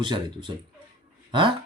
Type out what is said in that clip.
हुशार आहे तू, चल. हा.